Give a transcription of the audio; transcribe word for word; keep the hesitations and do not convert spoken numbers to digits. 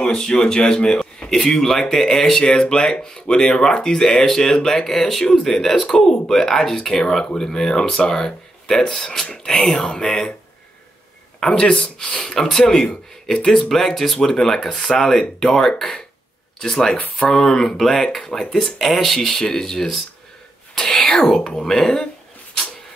Your judgment. If you like that ash ass black, well then rock these ash ass black ass shoes then. That's cool, but I just can't rock with it, man. I'm sorry. That's, damn, man. I'm just, I'm telling you, if this black just would have been like a solid dark, just like firm black, like this ashy shit is just terrible, man.